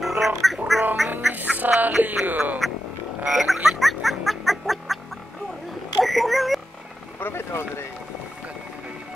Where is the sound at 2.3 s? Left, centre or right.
Right.